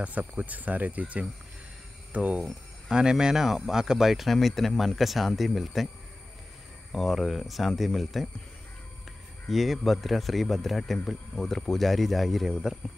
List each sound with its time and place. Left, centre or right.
0.0 s speech: right
2.4 s speech: centre
6.9 s speech: centre
9.5 s speech: centre